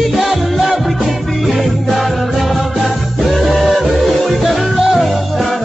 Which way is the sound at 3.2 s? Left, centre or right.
Centre.